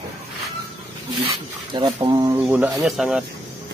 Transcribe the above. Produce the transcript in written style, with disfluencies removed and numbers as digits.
Cara penggunaannya sangat